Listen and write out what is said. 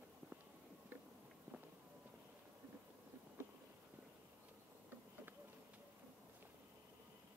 (no speech)